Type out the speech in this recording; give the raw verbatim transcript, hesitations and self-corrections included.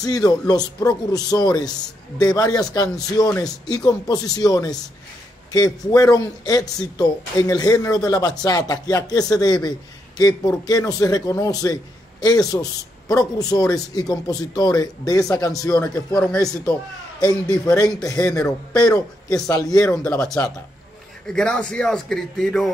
Sido los precursores de varias canciones y composiciones que fueron éxito en el género de la bachata, que a qué se debe, que por qué no se reconoce esos precursores y compositores de esas canciones que fueron éxito en diferentes géneros, pero que salieron de la bachata. Gracias, Cristino.